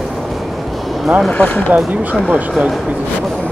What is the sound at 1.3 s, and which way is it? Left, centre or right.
Speech, left.